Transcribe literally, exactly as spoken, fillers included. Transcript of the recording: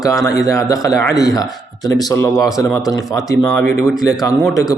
കാന ഇദാ ദഖല അലൈഹ, മുത്തുനബി സല്ലല്ലാഹു അലൈഹി വസല്ലമ തങ്ങൾ ഫാത്തിമാവിയുടെ വീട്ടിലേക്ക് അങ്ങോട്ടേക്ക്.